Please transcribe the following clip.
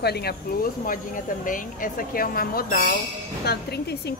Com a linha Plus, modinha também. Essa aqui é uma modal, tá R$ 35.